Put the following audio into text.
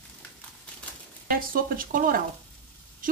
De sopa de colorau.